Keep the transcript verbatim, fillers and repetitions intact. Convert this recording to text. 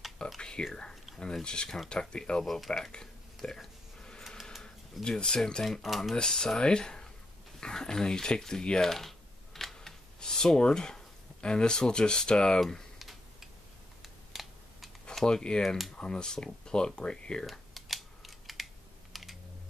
Up here, and then just kind of tuck the elbow back there. Do the same thing on this side, and then you take the uh, sword, and this will just um, plug in on this little plug right here.